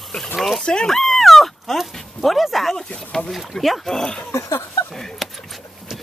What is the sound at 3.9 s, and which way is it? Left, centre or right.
Speech, centre.